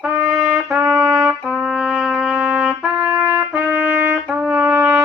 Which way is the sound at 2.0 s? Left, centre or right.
Centre.